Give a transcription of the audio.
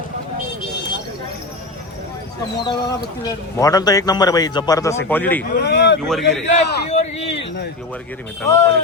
Model बघा 32. Model तर एक नंबर आहे भाई, जबरदस्त आहे. क्वालिटी प्युअर गिर आहे, प्युअर गिर आहे मित्रांनो. क्वालिटी.